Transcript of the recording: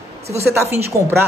Se você tá afim de comprar,